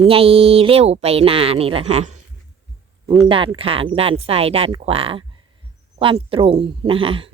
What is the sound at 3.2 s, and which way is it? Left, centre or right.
Speech, right.